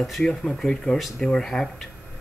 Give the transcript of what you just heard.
Three of my credit cards, they were hacked.